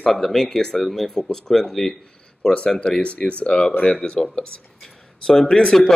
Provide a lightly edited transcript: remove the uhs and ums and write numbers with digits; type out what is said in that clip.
Study, the main case study, the main focus currently for a center is rare disorders. So in principle,